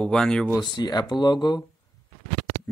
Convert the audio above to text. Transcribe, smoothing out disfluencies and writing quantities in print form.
When you will see Apple logo,